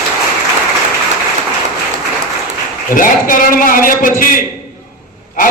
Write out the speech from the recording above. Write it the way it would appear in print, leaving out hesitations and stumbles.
રાજકારણમાં આવ્યા પછી આ